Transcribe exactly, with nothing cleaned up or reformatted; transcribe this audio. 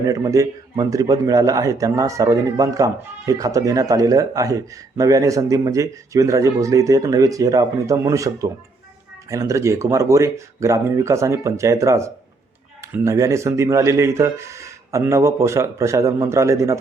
कॅबिनेटमध्ये मंत्रिपद मिळालं आहे. त्यांना सार्वजनिक बांधकाम हे खातं देण्यात आलेलं आहे. नव्याने संधी म्हणजे शिवेंद्रराजे भोसले इथे एक नवे चेहरा आपण इथं म्हणू शकतो. यानंतर जयकुमार गोरे, ग्रामीण विकास आणि पंचायत राज. नव्याने संधी मिळालेली इथं अन्न व पोषा प्रशासन मंत्रालय देण्यात.